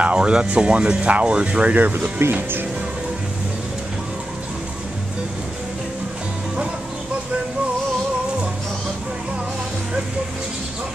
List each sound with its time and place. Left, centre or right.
0.0 s speech: centre
2.2 s speech: right